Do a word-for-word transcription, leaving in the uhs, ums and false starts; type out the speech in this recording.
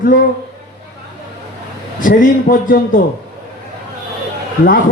উঠল, সেদিন পর্যন্ত লাখ।